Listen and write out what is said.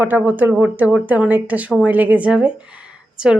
কটা বোতল ভরতে ভরতে অনেকটা সময় লেগে যাবে। চলুন।